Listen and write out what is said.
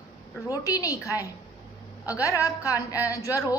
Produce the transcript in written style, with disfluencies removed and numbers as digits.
रोटी नहीं खाएं। अगर आप ज्वर हो।